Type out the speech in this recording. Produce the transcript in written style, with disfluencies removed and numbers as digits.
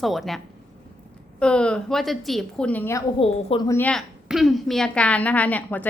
สดเนี่ย เออ ว่าจะจีบคุณอย่างเงี้ย โอ้โห คนคนเนี้ย มีอาการนะคะ เนี่ย หัวใจ